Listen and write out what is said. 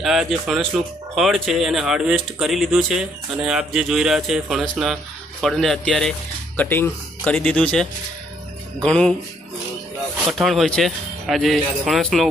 આ જે ફણસનું ફળ છે એને હાર્વેસ્ટ કરી લીધું છે અને આપ જે જોઈ રહ્યા છે, ફણસના ફળને અત્યારે કટિંગ કરી દીધું છે. ઘણું કઠણ હોય છે આ જે ફણસનો.